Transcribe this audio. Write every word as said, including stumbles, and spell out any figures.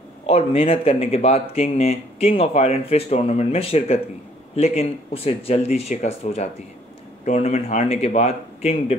और मेहनत करने के बाद किंग ने King of Iron Fist tournament में शिरकत की, लेकिन उसे जल्दी शिकस्त हो जाती है। टूर्नामेंट हारने के बाद किंग।